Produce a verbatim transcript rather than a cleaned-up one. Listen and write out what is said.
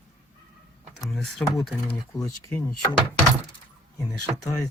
Там не сработані ні кулачки, нічого. І не шатається.